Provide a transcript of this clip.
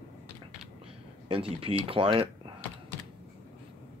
NTP client.